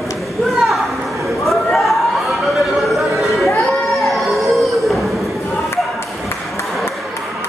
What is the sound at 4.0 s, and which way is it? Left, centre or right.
Music, centre.